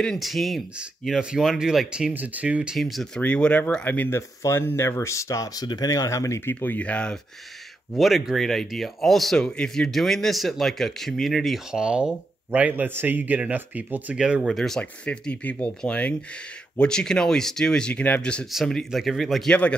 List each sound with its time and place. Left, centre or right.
0.0 s speech: centre
2.1 s speech: centre
2.7 s speech: centre
3.2 s speech: centre
4.1 s speech: left
6.5 s speech: left
7.9 s speech: centre
11.7 s a man's voice: centre
14.1 s speech: centre
14.5 s speech: centre
18.5 s speech: centre
19.5 s speech: centre